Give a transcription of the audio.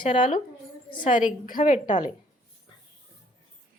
అక్షరాలు సరిగ్గా పెట్టాలి.